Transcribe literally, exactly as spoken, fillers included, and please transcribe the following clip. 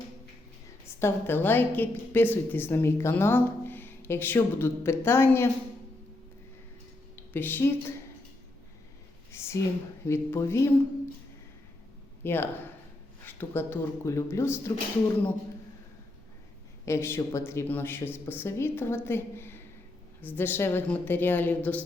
Ставте лайки, підписуйтесь на мій канал. Якщо будуть питання, пишіть, всім відповім. Я штукатурку люблю структурну. Якщо потрібно щось посовітувати з дешевих матеріалів.